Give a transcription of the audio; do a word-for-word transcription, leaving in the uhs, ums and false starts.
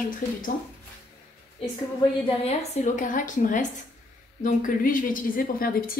Rajouterai du temps. Et ce que vous voyez derrière, c'est l'okara qui me reste. Donc lui, je vais utiliser pour faire des petits